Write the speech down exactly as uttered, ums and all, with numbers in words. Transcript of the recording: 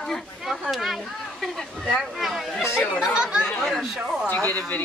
Fun. That was crazy. What a show off. Did you get a video?